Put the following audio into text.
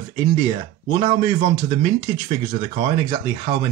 India. We'll now move on to the mintage figures of the coin, exactly how many